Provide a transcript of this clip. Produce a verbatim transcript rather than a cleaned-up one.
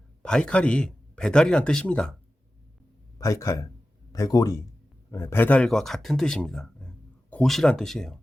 바이칼이 배달이란 뜻입니다. 바이칼, 배고리, 배달과 같은 뜻입니다. 곳이란 뜻이에요.